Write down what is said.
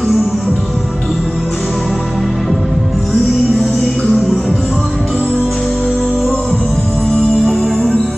Como tú, tú. No hay nadie como tú, tú.